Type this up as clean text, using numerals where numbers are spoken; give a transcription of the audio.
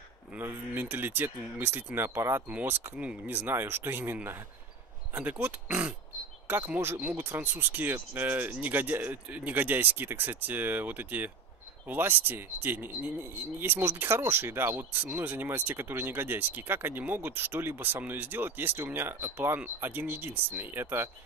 Менталитет, мыслительный аппарат, мозг, ну, не знаю, что именно. Так вот, как могут французские негодяйские, так сказать, вот эти власти, те, не, есть, может быть, хорошие, да, вот со мной занимаются те, которые негодяйские, как они могут что-либо со мной сделать, если у меня план один единственный, это